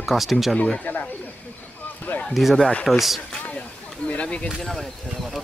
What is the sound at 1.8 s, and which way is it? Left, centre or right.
Basketball bounce, left.